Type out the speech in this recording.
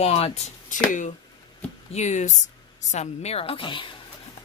Want to use some Miracle. Okay.